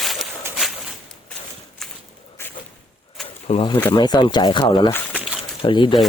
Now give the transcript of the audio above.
ผมว่าผมจะไม่สนใจเขาแล้วนะ เรารีบเดิน